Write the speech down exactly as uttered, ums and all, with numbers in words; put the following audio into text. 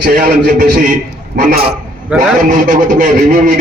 చేయాలని చెప్పేసి మొన్న వారం రోజుల క్రితమే రివ్యూ.